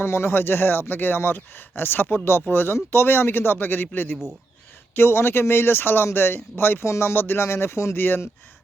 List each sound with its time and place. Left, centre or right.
0.0 s speech: left
7.9 s speech: left